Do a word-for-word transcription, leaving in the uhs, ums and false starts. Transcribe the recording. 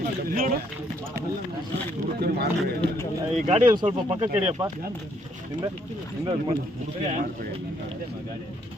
ಈ ಗಾಡಿ ಒಂದ್ ಸ್ವಲ್ಪ ಪಕ್ಕಕ್ಕೆ ಹಿಡಿಯಪ್ಪ. ಹಿಂದೆ ಹಿಂದೆ.